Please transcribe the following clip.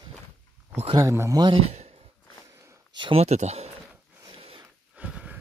O crare mai mare și cam atâta.